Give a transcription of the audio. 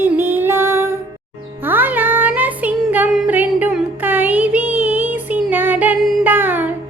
நிலா. ஆளான சிங்கம் ரெண்டும் கை வீசி நடந்தால்.